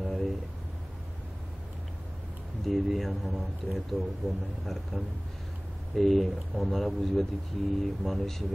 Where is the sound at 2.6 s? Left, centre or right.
Centre.